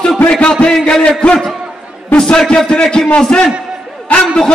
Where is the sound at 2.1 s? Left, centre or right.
Centre.